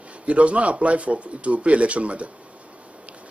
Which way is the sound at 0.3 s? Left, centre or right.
Right.